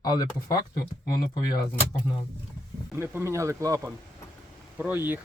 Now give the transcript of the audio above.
Але по факту воно пов'язане. Погнали. Ми поміняли клапан. Проїхали.